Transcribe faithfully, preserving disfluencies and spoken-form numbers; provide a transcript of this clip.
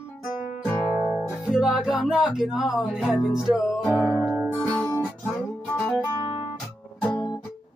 I feel like I'm knocking on heaven's door.